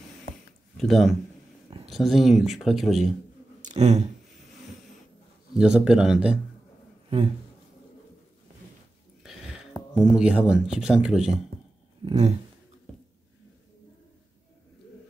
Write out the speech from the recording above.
그 다음 선생님이 68kg지. 네. 6배라는데? 네. 몸무게 합은 13kg지. 네.